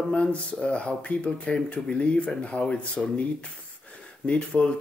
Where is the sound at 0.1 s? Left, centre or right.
Left.